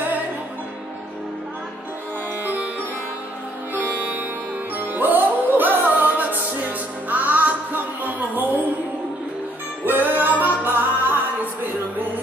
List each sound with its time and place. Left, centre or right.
2.4 s music: right
3.7 s music: right
9.8 s music: right